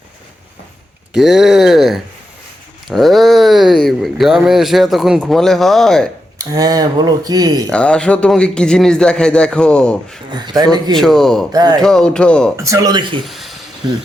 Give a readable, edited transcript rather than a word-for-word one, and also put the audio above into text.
কে এই গ্রামে এসে এতক্ষণ ঘুমালে হয়? হ্যাঁ, বলো কি? আসো, তোমাকে কি জিনিস দেখাই, দেখো। তাই নাকি? স্বচ্ছ। তাই? উঠো উঠো। চলো দেখি।